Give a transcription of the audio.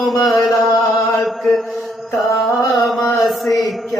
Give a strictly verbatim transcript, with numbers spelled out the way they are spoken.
ഓമലാൾക്ക് താമസിക്കാൻ.